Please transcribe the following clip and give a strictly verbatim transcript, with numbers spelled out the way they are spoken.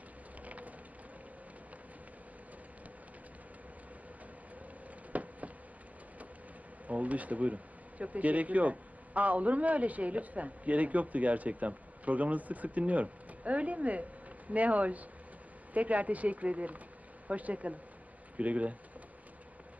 Oldu işte, buyurun. Çok teşekkürler. Gerek yok. Aa, olur mu öyle şey lütfen? Gerek yoktu gerçekten. Programınızı sık sık dinliyorum. Öyle mi? Ne hoş. Tekrar teşekkür ederim. Hoşça kalın. Güle güle.